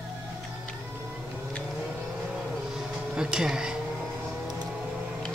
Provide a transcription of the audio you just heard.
Okay.